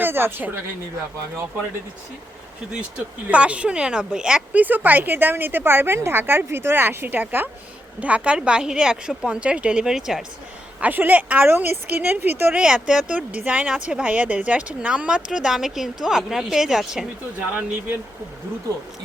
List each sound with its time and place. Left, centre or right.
0.0 s a woman's voice: right
3.2 s speech: centre
4.6 s a woman's voice: right; by 10.2 s centre
10.8 s a woman's voice: right
12.5 s speech: centre
17.5 s a woman's voice: right